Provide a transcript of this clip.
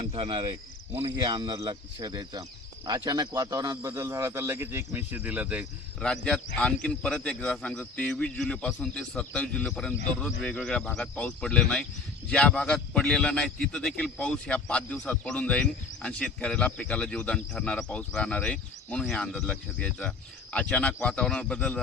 ठरणार आहे, म्हणून हे अंदाज लक्षात द्यायचा. अचानक वातावरणात बदल झाला तर लगेच एक मेसेज दिला जाईल. राज्यात आणखीन परत एकदा सांगतो, 23 जुलैपासून ते 27 जुलैपर्यंत दररोज वेगवेगळ्या भागात पाऊस पडलेला नाही. ज्या भागात पडलेला नाही तिथं देखील पाऊस ह्या 5 दिवसात पडून जाईल आणि शेतकऱ्याला पिकाला जीवदान ठरणारा पाऊस राहणार आहे, म्हणून हे अंदाज लक्षात घ्यायचा. अचानक वातावरणात बदल.